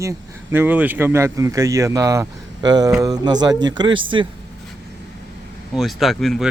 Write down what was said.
Невеличка вм'ятинка є на задній кришці. Ось так він виглядає.